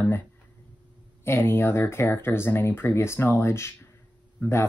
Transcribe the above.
Any other characters and any previous knowledge. That's